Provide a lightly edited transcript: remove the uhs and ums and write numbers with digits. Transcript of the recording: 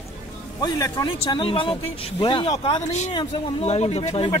कोई electronic channel वालों की इतनी औकात नहीं है हम लोगों को डिबेट में।